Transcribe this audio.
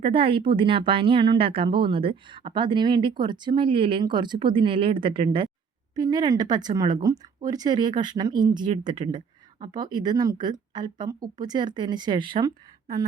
അടുത്തതായി പുതിനാപ്പാനിയാണ് ഉണ്ടാക്കാൻ പോകുന്നത്. അപ്പോൾ അതിന് വേണ്ടി കുറച്ച് മല്ലിയിലയും കുറച്ച് പുതിനയിലയും എടുത്തിട്ടുണ്ട്. പിന്നെ 2 പച്ചമുളകും ഒരു ചെറിയ കഷ്ണം ഇഞ്ചി എടുത്തിട്ടുണ്ട്. അപ്പോൾ ഇത് നമുക്ക് അല്പം ഉപ്പ് ചേർത്തതിന് ശേഷം നന്നായി.